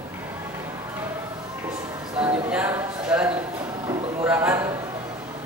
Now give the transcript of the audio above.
Selanjutnya adalah pengurangan.